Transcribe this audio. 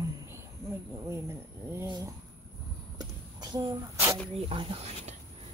Wait a minute. Team Irie Island.